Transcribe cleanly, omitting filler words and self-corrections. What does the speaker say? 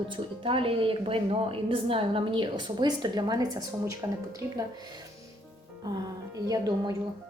Цю Італію, якби, но і не знаю, вона мені особисто, для мене ця сумочка не потрібна. І я думаю,